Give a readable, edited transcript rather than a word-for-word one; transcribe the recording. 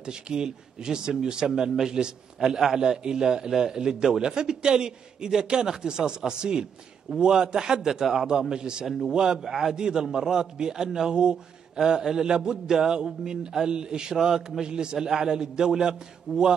تشكيل جسم يسمى المجلس الأعلى للدولة. فبالتالي إذا كان اختصاص أصيل، وتحدث أعضاء مجلس النواب عديد المرات بأنه لابد من الإشراك مجلس الأعلى للدولة.